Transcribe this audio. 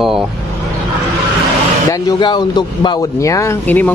Oh. Dan juga untuk bautnya ini.